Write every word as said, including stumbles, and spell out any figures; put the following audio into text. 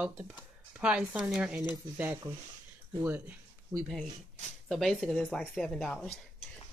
The price on there, and it's exactly what we paid. So basically, it's like seven dollars.